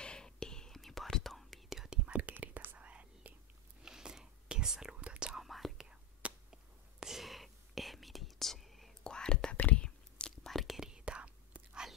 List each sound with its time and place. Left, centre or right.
0.0 s whispering: centre
1.7 s whispering: centre
2.3 s whispering: right
3.8 s whispering: centre
5.4 s whispering: centre
5.9 s whispering: centre
9.0 s whispering: centre
10.5 s whispering: centre
10.8 s whispering: centre